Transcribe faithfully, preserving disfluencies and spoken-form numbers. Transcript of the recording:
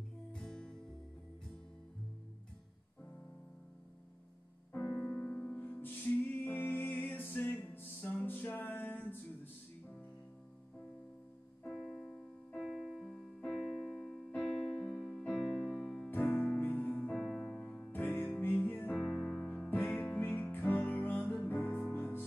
She's singing sunshine to the sea. Paint me in, paint me in, paint me color underneath my